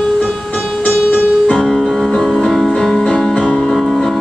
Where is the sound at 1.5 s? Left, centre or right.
Centre.